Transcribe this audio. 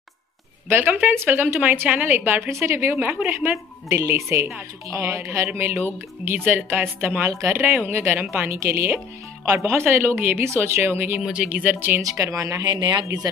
Welcome friends, welcome to my channel. एक बार फिर से रिव्यू, मैं हूँ रहमत दिल्ली से। और घर में लोग गीज़र का इस्तेमाल कर रहे होंगे गर्म पानी के लिए, और बहुत सारे लोग ये भी सोच रहे होंगे कि मुझे गीज़र चेंज करवाना है, नया गीज़र।